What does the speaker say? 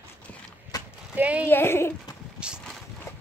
Yay.